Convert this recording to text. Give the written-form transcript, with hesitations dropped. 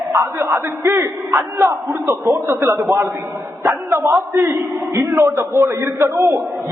அது அதுக்கு அல்லாஹ் கொடுத்த தோற்றத்தில் அது வாழுது. தன்னை மாத்தி இன்னொன்ற போல இருக்கணும்.